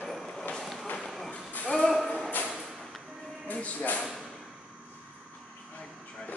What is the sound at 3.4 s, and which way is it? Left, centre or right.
Music, left.